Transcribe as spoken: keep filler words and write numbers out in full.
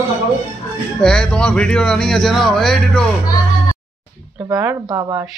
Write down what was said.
এই তোমার video running আছে না? এই ডিটো। এবার বাবা।